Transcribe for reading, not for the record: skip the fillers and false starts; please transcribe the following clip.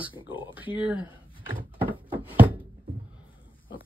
This can go up here, up